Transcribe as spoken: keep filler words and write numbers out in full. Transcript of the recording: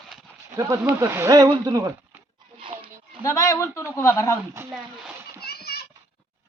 शपथ म्हणतो ए, उलटू नको. दबाय, उलटू नको बाबा, राहू दे. नाही.